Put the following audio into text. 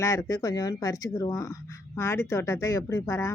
இருக்குது, கொஞ்சோண்டு பறிச்சுக்கிடுவோம். மாடி தோட்டத்தை எப்படி.